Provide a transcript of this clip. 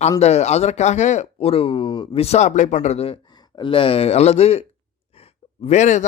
அதற்காக ஒரு visa apply பண்ணுறது இல்லை அல்லது வேறு.